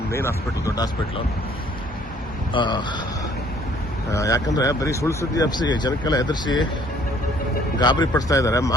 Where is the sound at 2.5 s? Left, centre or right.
Centre.